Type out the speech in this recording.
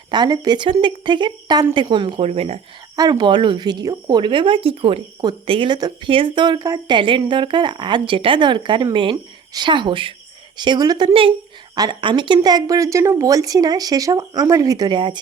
তাহলে পেছন দিক থেকে টানতে কম করবে না। আর বলো, ভিডিও করবে বা কী করে? করতে গেলে তো ফেস দরকার, ট্যালেন্ট দরকার, আর যেটা দরকার মেন সাহস, সেগুলো তো নেই। আর আমি কিন্তু একবারের জন্য বলছি না সেসব আমার ভিতরে আছে।